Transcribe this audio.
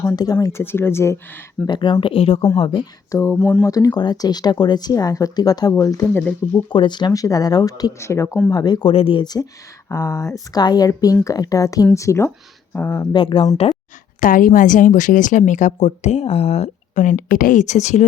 তখন থেকে আমার ইচ্ছা ছিল যে ব্যাকগ্রাউন্ডটা এরকম হবে, তো মন মতনই করার চেষ্টা করেছি। আর সত্যি কথা বলতে যাদেরকে বুক করেছিলাম সে দাদারাও ঠিক সেরকমভাবেই করে দিয়েছে। স্কাই আর পিঙ্ক একটা থিম ছিল ব্যাকগ্রাউন্ডটার। তারই মাঝে আমি বসে গেছিলাম মেকআপ করতে। মানে এটাই ইচ্ছে ছিল।